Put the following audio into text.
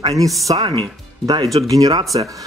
Они сами, да, идет генерация.